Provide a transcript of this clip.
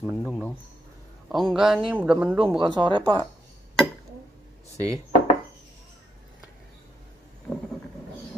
Mendung dong. Oh enggak, ini udah mendung, bukan sore, Pak. Sih.